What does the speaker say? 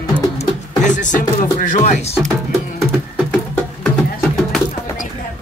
This is a symbol of rejoice.